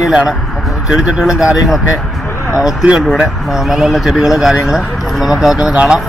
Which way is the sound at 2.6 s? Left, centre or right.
Centre.